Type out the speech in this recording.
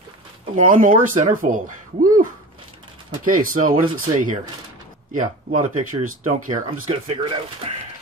Lawnmower Centerfold. Woo! Okay, so what does it say here? Yeah, a lot of pictures. Don't care. I'm just going to figure it out.